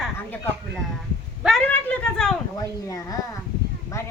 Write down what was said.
आमच्या काकूला. भारी वाटलं का जाऊन? वहिनीला हा. भारी.